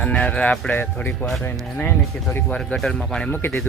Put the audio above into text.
અને આપણે થોડીક વાર એને નહીં નાખી, થોડીક વાર ગટરમાં પાણી મૂકી દીધું.